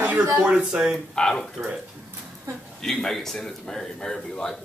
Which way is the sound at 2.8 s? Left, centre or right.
Centre.